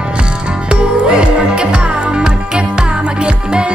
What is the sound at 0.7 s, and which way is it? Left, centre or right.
Music, right.